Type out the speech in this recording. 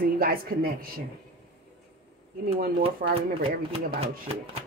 You guys' connection. Give me one more for I remember everything about you.